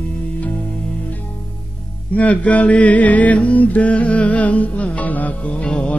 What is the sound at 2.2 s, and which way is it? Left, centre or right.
Mantra, left.